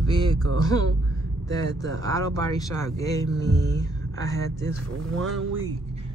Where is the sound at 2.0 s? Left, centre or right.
Centre.